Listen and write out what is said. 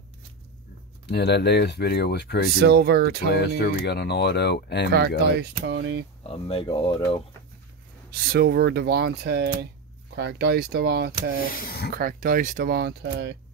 Yeah, that last video was crazy. Silver Tony. Blaster, we got an auto and cracked ice Tony. A mega auto. Silver Devontae. Cracked ice Devontae. Cracked ice Devontae.